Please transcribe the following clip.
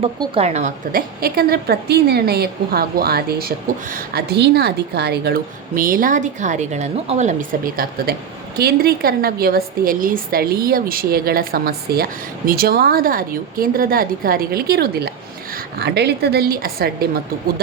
ಕಾರಣವಾಗ್ತದೆ. ಏಕೆಂದರೆ ಪ್ರತಿ ನಿರ್ಣಯಕ್ಕೂ ಹಾಗೂ ಆದೇಶಕ್ಕೂ ಅಧೀನ ಅಧಿಕಾರಿಗಳು ಮೇಲಾಧಿಕಾರಿಗಳನ್ನು ಅವಲಂಬಿಸಬೇಕಾಗ್ತದೆ. ಕೇಂದ್ರೀಕರಣ ವ್ಯವಸ್ಥೆಯಲ್ಲಿ ಸ್ಥಳೀಯ ವಿಷಯಗಳ ಸಮಸ್ಯೆಯ ನಿಜವಾದ ಅರಿವು ಕೇಂದ್ರದ ಅಧಿಕಾರಿಗಳಿಗೆ ಇರುವುದಿಲ್ಲ. ಆಡಳಿತದಲ್ಲಿ ಅಸಡ್ಡೆ ಮತ್ತು.